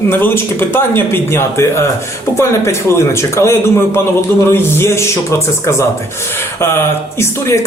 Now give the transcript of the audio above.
Невеличке питання підняти, буквально 5 хвилиночок, але я думаю, пану Володимиру є що про це сказати. Історія.